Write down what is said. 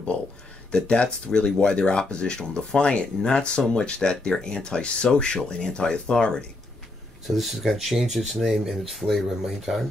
That's really why they're oppositional and defiant, not so much that they're antisocial and anti-authority. So this is going to change its name and its flavor in the meantime.